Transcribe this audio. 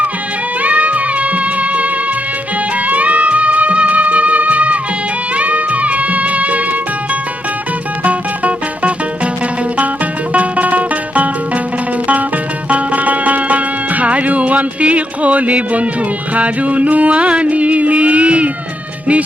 খাৰু আন্তি কলি বন্ধু খাৰু নোৱানিলি।